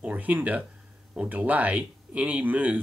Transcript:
or hinder or delay any move.